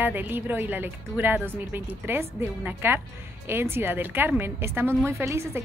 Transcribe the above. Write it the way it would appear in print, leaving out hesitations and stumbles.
Del Libro y la Lectura 2023 de UNACAR en Ciudad del Carmen. Estamos muy felices de